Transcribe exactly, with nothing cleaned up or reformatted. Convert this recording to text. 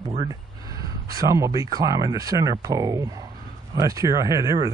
Upward. Some will be climbing the center pole. Last year I had everything.